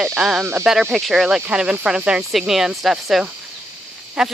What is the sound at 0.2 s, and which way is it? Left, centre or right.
Speech, centre.